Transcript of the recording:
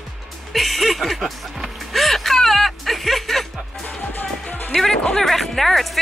Gaan we! Nu ben ik onderweg naar het